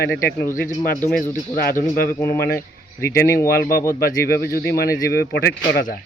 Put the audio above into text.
টেকনোলজির মাধ্যমে যদি কোনো আধুনিকভাবে কোনো মানে রিটার্নিং ওয়াল বাবদ বা যেভাবে যদি মানে যেভাবে প্রোটেক্ট করা যায়।